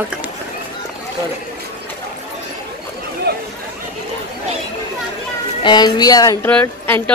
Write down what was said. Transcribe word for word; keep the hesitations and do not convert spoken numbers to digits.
And we have entered entered.